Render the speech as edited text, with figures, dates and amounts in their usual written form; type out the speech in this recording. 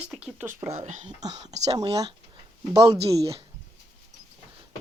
Ось такі то справи. А ця моя балдіє.